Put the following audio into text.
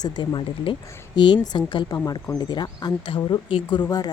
ಮಾಡಿರಲಿ, ಏನು ಸಂಕಲ್ಪ ಮಾಡ್ಕೊಂಡಿದ್ದೀರಾ ಅಂತಹವರು ಈ ಗುರುವಾರ.